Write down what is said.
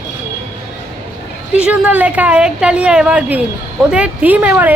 কি সুন্দর লেখা, একডালিয়া এভারগ্রিন। ওদের থিম এবারে।